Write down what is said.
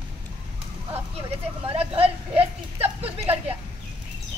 आपकी वजह से हमारा घर, गृहस्थी सब कुछ बिगड़ गया।